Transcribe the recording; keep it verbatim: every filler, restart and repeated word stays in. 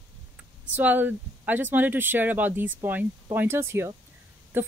So I'll, I just wanted to share about these point, pointers here. The